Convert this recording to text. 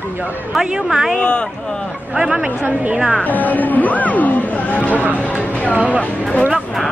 見咗。我要買明信片啊！嗯，好鹹，好甩牙。